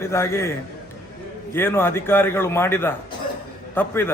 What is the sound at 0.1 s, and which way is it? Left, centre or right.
Speech, centre.